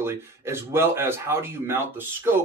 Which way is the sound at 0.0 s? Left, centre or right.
Centre.